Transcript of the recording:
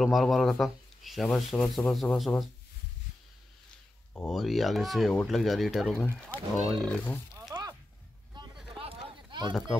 मारो मारो धक्का, शाबाश शाबाश शाबाश शाबाश शाबाश। और ये आगे से ओट लग जा रही है टायरों में। और ये देखो, और धक्का।